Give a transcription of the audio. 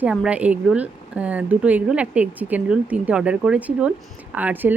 আমরা egg roll, দুটো egg roll, একটা egg chicken roll, তিনটে অর্ডার করেছি রোল। আর ছেলে।